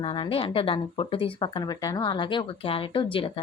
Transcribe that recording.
అంటే దాన్ని పొట్టు తీసి పక్కన పెట్టాను. అలాగే ఒక క్యారెట్, జీలకర్ర.